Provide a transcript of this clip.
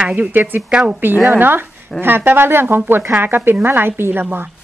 อายุ 79 ปีแล้วเนาะ ค่ะ แต่ว่าเรื่องของปวดขาก็เป็นมาหลายปีแล้วบ่